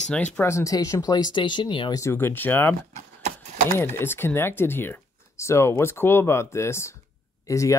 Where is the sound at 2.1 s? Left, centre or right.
Left.